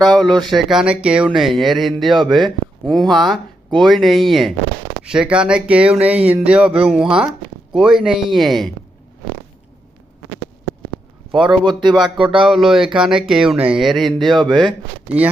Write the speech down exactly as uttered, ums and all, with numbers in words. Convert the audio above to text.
হলো সেখানে কেউ নেই, এর হিন্দি হবে উহা কোই নেই এ। সেখানে কেউ নেই হিন্দি হবে উহা কোই নেই এ। পরবর্তী বাক্যটা হলো এখানে কেউ নেই, এর হিন্দি হবে।